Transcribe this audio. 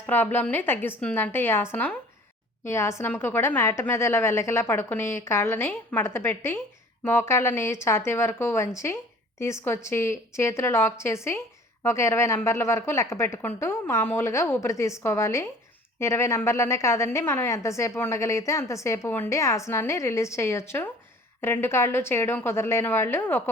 ప్రాబ్లమ్ని తగ్గిస్తుందంటే ఈ ఆసనం. ఈ ఆసనంకు కూడా మ్యాట్ మీద ఇలా వెల్లకిలా పడుకుని కాళ్ళని మడత పెట్టి మోకాళ్ళని ఛాతీ వరకు వంచి తీసుకొచ్చి చేతులు లాక్ చేసి ఒక 20 నెంబర్ల వరకు లెక్క పెట్టుకుంటూ మామూలుగా ఊపిరి తీసుకోవాలి. 20 నెంబర్లనే కాదండి, మనం ఎంతసేపు ఉండగలిగితే అంతసేపు ఉండి ఆసనాన్ని రిలీజ్ చేయొచ్చు. రెండు కాళ్ళు చేయడం కుదరలేని వాళ్ళు.